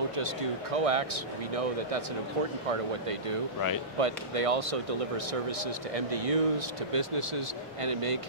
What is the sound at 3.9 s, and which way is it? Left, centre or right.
Speech, right.